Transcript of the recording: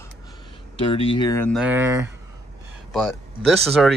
Dirty here and there, but this is already